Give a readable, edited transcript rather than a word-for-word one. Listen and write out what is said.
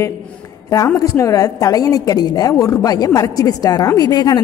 ராமகிருஷ்ணரோட தலையணைக்கடியில் 1 ரூபாயை மறைச்சி வச்சிட்டாராம் விவேகானந்தர்.